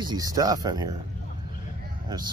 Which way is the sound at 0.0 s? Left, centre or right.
Centre.